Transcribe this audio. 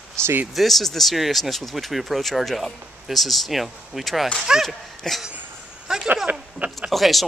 See, this is the seriousness with which we approach our job. This is, you know, we try. Thank you, God. Okay, so.